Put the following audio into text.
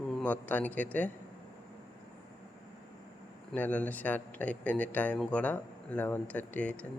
మొత్తానికైతే నెలల షార్ట్ అయిపోయింది. టైం కూడా 11:30 అవుతుంది.